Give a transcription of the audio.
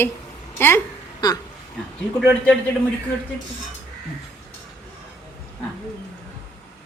ഏ ആ. ആ, കുട്ടി എടുത്തെടുത്തിട്ട് മുരുക്ക് എടുത്തെടുത്ത്. ആ.